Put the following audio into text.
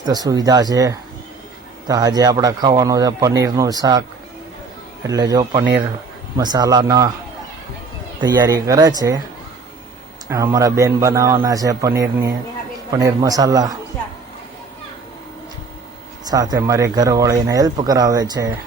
સુવિધા છે. તો આજે આપણે ખાવાનું છે પનીરનું શાક. એટલે જો પનીર મસાલાના તૈયારી કરે છે અમારા બેન, બનાવવાના છે પનીર મસાલા. સાથે મારી ઘરવાળી એને હેલ્પ કરાવે છે.